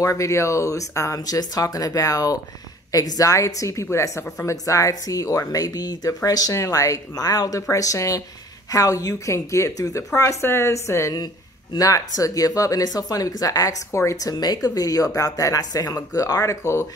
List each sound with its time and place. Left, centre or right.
0.0 s a woman's voice: left
14.3 s a woman's voice: left